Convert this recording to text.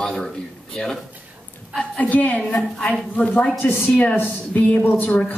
Either of you. Anna? Again, I would like to see us be able to recover.